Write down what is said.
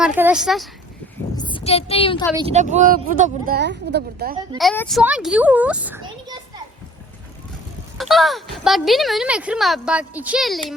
Arkadaşlar. Bisikletteyim tabii ki de. Bu da burada. Bu da burada. Evet, şu an gidiyoruz. Beni göster. Ah, bak benim önüme kırma. Bak iki elleyim.